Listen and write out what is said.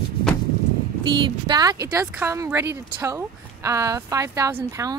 The back, it does come ready to tow, 5,000 pounds.